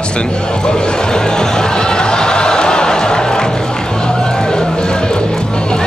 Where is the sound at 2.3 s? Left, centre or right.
Centre.